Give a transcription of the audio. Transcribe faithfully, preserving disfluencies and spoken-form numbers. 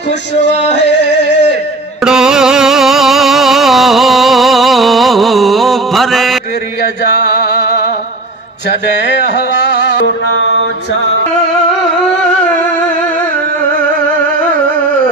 خوش آهي۔ ڀري۔ گريءَ جا جڏهن هوا نا ڇا۔